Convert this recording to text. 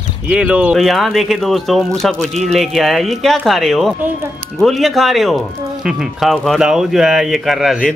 ये लो। तो यहाँ देखे दोस्तों, मूसा को चीज लेके आया। ये क्या खा रहे हो? गोलियां खा रहे हो? खाओ खाओ। दाऊद जो है ये कर रहा है।